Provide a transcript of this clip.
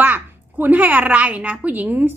ว่าคุณให้อะไรนะผู้หญิง